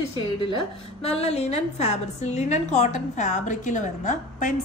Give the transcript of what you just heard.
ഷെയ്ഡിൽ നല്ല linen fabrics, linen cotton ഫാബ്രിക്കിൽ വരുന്ന പെൻ.